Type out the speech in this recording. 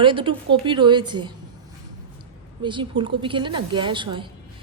ঘরে দুটো কপি রয়েছে, বেশি ফুলকপি খেলে না গ্যাস হয়।